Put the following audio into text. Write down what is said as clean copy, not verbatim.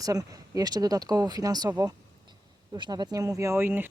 Jeszcze dodatkowo finansowo. Już nawet nie mówię o innych.